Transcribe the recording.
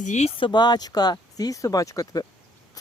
З'їсть собачка, з'їсть собачка тебе.